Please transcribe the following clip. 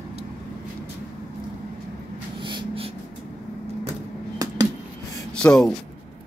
So.